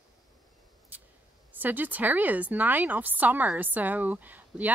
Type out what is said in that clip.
Sagittarius, 9 of Summer. So yeah,